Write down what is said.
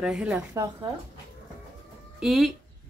Través de la faja. Y